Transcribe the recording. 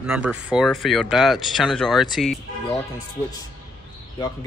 Number 4 for your Dodge Challenger RT. Y'all can switch. Y'all can